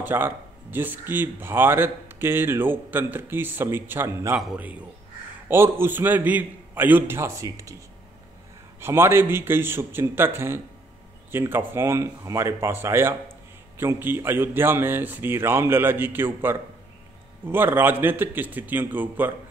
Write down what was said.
समाचार जिसकी भारत के लोकतंत्र की समीक्षा ना हो रही हो, और उसमें भी अयोध्या सीट की। हमारे भी कई शुभचिंतक हैं जिनका फ़ोन हमारे पास आया, क्योंकि अयोध्या में श्री रामलला जी के ऊपर व राजनीतिक स्थितियों के ऊपर।